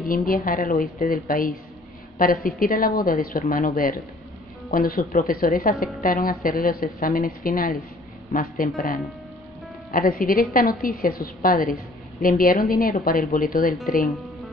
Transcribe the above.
Jim viajara al oeste del país para asistir a la boda de su hermano Bert, cuando sus profesores aceptaron hacerle los exámenes finales más temprano. Al recibir esta noticia, sus padres le enviaron dinero para el boleto del tren.